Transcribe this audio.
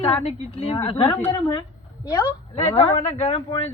ચાની કેટલી એમ કીધું છે. ગરમ ગરમ હે. એવું? એટલે એ તો મને ગરમ પાણી.